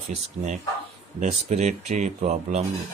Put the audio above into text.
Snake, respiratory problem.